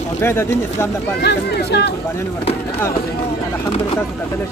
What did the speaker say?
او بیا د دین اسلام لپاره چې کوم قربانیان ورکړي، هغه ځای نه دي. الحمدلله تاسو کتلی.